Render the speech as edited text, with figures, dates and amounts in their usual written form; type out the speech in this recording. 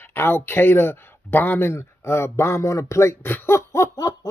Al-Qaeda bombing, bomb on a plate.